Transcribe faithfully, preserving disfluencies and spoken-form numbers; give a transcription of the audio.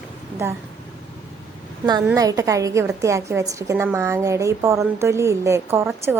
ഇതാ നന്നായിട്ട് കഴുകി വൃത്തിയാക്കി വെച്ചിരിക്കുന്ന മാങ്ങയുടെ ഈ പുറന്തൊലിയില്ലേ, കുറച്ച്.